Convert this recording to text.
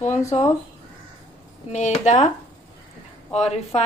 Spoons of maida or refined.